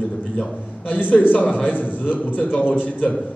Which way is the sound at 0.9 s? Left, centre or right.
Left.